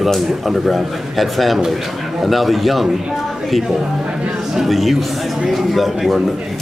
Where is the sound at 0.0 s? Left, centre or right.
Centre.